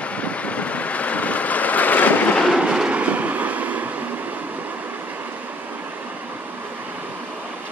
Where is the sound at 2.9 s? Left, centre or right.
Right.